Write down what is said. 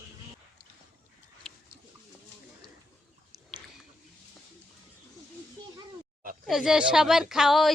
এই যে সবার খাওয়া।